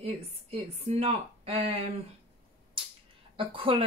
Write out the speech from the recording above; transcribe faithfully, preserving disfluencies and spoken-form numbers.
It's, it's not um, a colour.